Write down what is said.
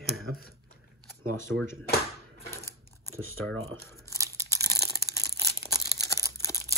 Have Lost Origin to start off.